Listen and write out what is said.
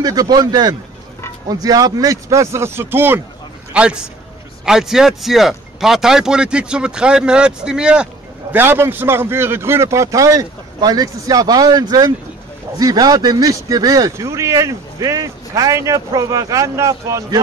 Gebunden. Und sie haben nichts Besseres zu tun, als jetzt hier Parteipolitik zu betreiben, Herr Özdemir, Werbung zu machen für ihre grüne Partei, weil nächstes Jahr Wahlen sind. Sie werden nicht gewählt. Syrien will keine Propaganda von Wir